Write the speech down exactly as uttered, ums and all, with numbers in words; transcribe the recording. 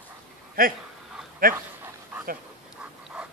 Hey, left. Stop.